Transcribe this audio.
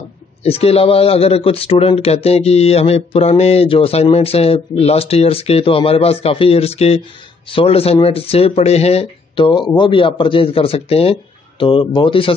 इसके अलावा अगर कुछ स्टूडेंट कहते हैं कि हमें पुराने जो असाइनमेंट्स हैं लास्ट ईयर्स के, तो हमारे पास काफ़ी ईयर्स के sold assignment save पड़े हैं, तो वो भी आप परचेज कर सकते हैं। तो बहुत ही सस्ते।